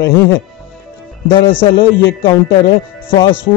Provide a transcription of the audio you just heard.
रहे हैं। दरअसल ये counter fast food.